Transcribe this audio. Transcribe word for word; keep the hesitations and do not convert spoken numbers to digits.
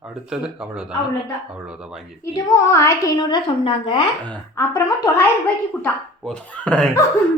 அடுத்தது அவ்வளோதான். அவ்வளோதான். அவ்வளோதான் வாங்கி. இதுவும் ஆயிரத்தி ஐநூறு தான் சொன்னாங்க. ஆ. அப்புறமா தொள்ளாயிரம் ரூபாய்க்கு கொடுத்தான். போதும்.